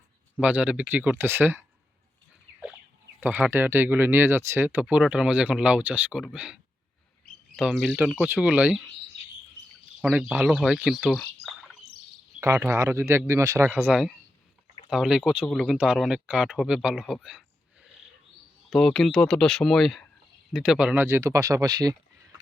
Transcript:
বাজারে বিক্রি করতেছে। তো হাটে হাটে এগুলো নিয়ে যাচ্ছে। তো পুরোটার মাঝে এখন লাউ চাষ করবে। তো মিল্টন কচুগুলাই অনেক ভালো হয়, কিন্তু কাঠ হয়। আরও যদি 1-2 মাস রাখা যায় তাহলে এই কচুগুলো কিন্তু আরও অনেক কাঠ হবে, ভালো হবে। তো কিন্তু অতটা সময় দিতে পারে না, যেহেতু পাশাপাশি।